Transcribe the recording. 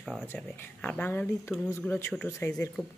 পাওয়া যাবে। আর বাঙালি তরমুজগুলো ছোট সাইজের, খুব।